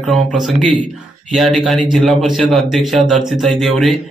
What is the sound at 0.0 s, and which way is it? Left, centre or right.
A man's voice, centre.